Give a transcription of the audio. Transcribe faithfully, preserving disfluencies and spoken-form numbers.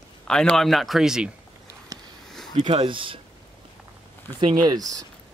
I know I'm not crazy, because the thing is,